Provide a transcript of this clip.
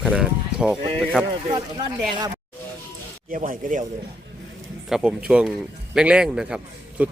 ขนาดทอกนะครับ ร่อนแดงครับ เกี่ยวบ่ให้ก็เดียวเลย ครับผมช่วงแรงๆนะครับ